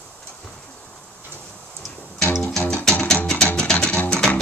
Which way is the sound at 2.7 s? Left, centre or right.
Centre.